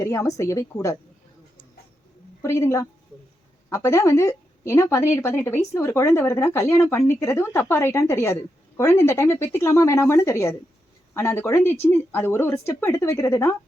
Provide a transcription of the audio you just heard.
தெரியாம செய்யவே கூடாது. புரியுதுங்களா? அப்பதான் வந்து, ஏன்னா 17 18 வயசுல ஒரு குழந்தை வருதுன்னா கல்யாணம் பண்ணிக்கிறதும் தப்பா ரைட்டான்னு தெரியாது. குழந்தை இந்த டைம்ல பெத்துக்கலாமா வேணாமான்னு தெரியாது. ஆனா அந்த குழந்தைய சின்ன அது ஒரு ஒரு ஸ்டெப் எடுத்து வைக்கிறது தான்.